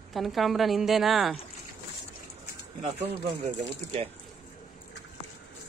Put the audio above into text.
ಕನಕಾಂಬ್ರ ನಿಂದೇನಾ? ನೀನು ಅಷ್ಟೊಂದು ಬಂದಿದೆ ಉದ್ದಕ್ಕೆ.